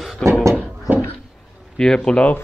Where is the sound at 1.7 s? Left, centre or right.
Left.